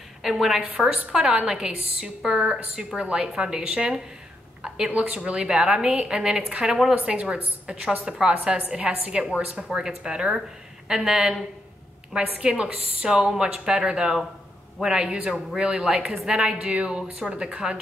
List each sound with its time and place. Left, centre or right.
0.2 s a woman's voice: centre